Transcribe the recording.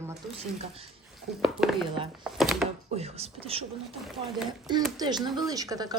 Матусінька купила. Ой, господи, що воно там падає? Теж невеличка така.